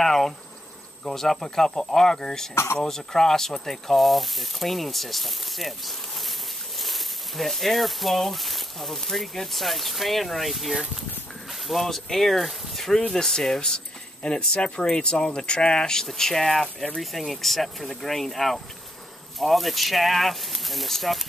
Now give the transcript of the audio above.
Down, goes up a couple augers, and goes across what they call the cleaning system, the sieves. The airflow of a pretty good sized fan right here blows air through the sieves, and it separates all the trash, the chaff, everything except for the grain out. All the chaff and the stuff